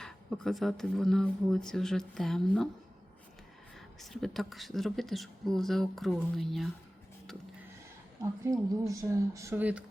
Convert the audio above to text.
Показати, бо на вулиці вже темно. Треба так зробити, щоб було заокруглення тут. Акрил дуже швидко.